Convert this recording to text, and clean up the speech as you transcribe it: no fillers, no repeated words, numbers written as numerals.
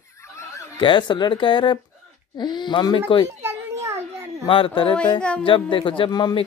कैसा लड़का है रे, मम्मी कोई मारता रहता है जब देखो, जब मम्मी।